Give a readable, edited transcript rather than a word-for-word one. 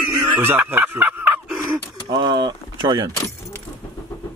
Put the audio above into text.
Or is that petrol? Try again.